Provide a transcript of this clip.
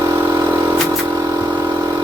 (no speech)